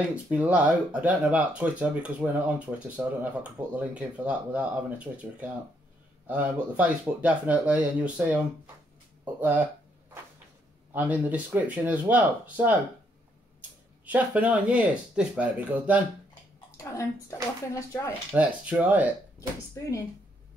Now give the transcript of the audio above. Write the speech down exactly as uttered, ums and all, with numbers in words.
Links below. I don't know about Twitter because we're not on Twitter, so I don't know if I could put the link in for that without having a Twitter account. Uh, but the Facebook definitely, and you'll see them up there and in the description as well. So, chef for nine years. This better be good then. Come on then, stop waffling, let's try it. Let's try it. Get your spoon in.